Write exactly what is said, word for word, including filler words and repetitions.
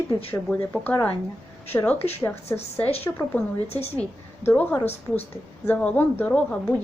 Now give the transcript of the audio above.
Більше буде покарання. Широкий шлях – це все, що пропонує цей світ. Дорога розпусти. Загалом дорога будь.